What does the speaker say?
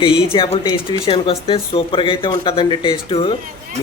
ఈ చేపల టేస్ట్ విషయానికి వస్తే సూపర్గా అయితే ఉంటుందండి టేస్ట్.